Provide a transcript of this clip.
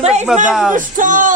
Beijo mais gostoso.